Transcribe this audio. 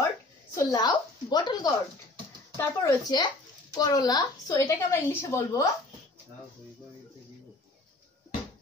So লাউ bottle gourd. তারপর রয়েছে করলা। সো এটাকে আমরা ইংলিশে বলবো।